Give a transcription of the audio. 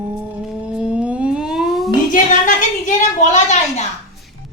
নিজের রান্নাকে নিজেরা বলা যায় না।